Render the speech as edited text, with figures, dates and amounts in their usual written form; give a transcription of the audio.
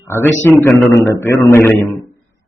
Augustine கண்டுணர்ந்த பேருண்மைகளையும்.